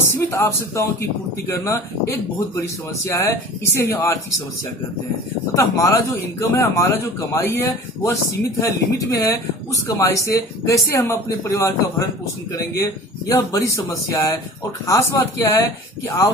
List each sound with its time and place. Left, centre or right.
0.0 s speech: left
5.6 s speech: left